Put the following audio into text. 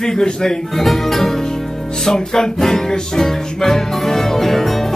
Cantigas nem cantigas, são cantigas simplesmente.